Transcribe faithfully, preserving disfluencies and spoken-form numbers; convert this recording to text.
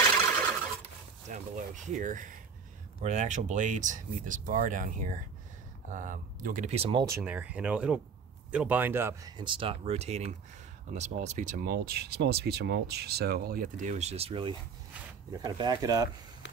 Down below here, where the actual blades meet this bar down here, um, you'll get a piece of mulch in there, and it'll, it'll, it'll bind up and stop rotating on the smallest piece of mulch, smallest piece of mulch. So all you have to do is just really, you know, kind of back it up.